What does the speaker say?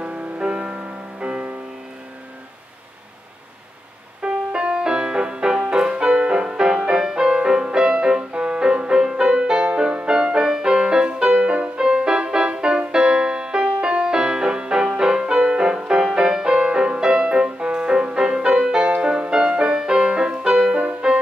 (no speech)